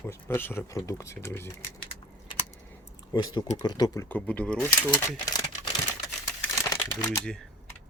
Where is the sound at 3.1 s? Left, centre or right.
Left.